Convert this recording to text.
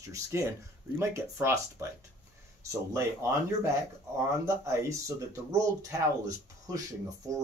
Your skin, or you might get frostbite. So lay on your back on the ice so that the rolled towel is pushing a forward.